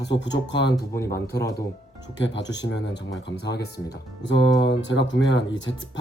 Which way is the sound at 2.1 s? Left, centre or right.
Left.